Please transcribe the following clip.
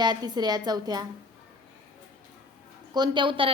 तिसऱ्या, चौथ्या, कोणत्या उतार्यात?